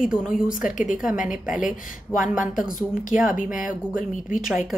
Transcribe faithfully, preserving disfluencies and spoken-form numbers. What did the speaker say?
दोनों यूज़ करके देखा मैंने, पहले वन मंथ तक जूम किया, अभी मैं गूगल मीट भी ट्राई कर।